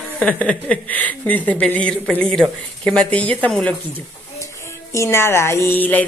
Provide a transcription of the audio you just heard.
Dice peligro, peligro. Que Mateillo está muy loquillo. Y nada, y la